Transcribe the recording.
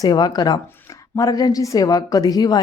सेवा करा. महाराजांची सेवा कधीही वाया.